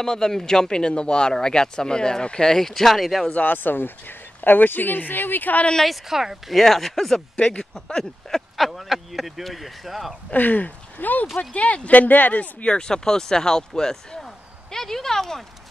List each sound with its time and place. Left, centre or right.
0.0 s speech: centre
3.3 s speech: left
5.9 s speech: centre
7.3 s speech: centre
8.0 s speech: centre
10.3 s speech: left
12.7 s speech: centre